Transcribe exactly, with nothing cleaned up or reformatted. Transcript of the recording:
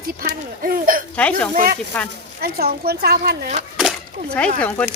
สิบพันเออ ใช้สองคนสิบพัน อันสองคนสามพันเนาะ ใช้สองคน